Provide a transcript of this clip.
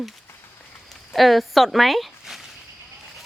เออ สดไหม?